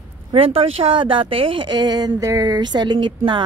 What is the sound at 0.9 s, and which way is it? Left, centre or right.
Speech, right.